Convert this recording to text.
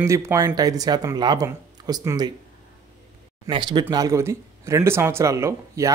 8.5% లాభం వస్తుంది. Next bit నాలుగవది, 2 సంవత్సరాల్లో